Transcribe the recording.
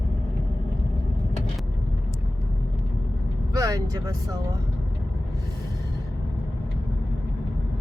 Będzie wesoło.